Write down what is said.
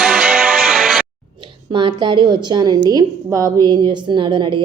మాట్లాడి వచ్చానండి. బాబు ఏం చేస్తున్నాడు అని అడిగాను.